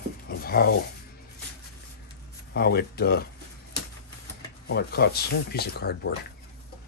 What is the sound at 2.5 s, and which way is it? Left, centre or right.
Speech, left.